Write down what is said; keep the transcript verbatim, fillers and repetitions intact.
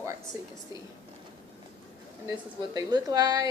So you can see. And this is what they look like.